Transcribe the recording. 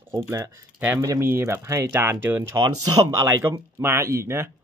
ครบแล้วแถมมันจะมีแบบให้จานเจินช้อนส้อมอะไรก็มาอีกนะ